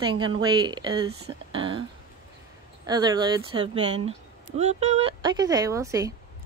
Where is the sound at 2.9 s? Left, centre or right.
Centre.